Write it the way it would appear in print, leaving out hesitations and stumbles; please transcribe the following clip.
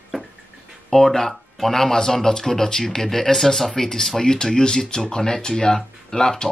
Order on amazon.co.uk. The essence of it is for you to use it to connect to your laptop.